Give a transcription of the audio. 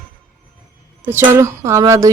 তো চলো আমরা দুই।